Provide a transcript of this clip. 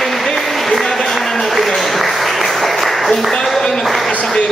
Matinding dinadaanan natin ngayon. Kung tayo ay nagkakasakit,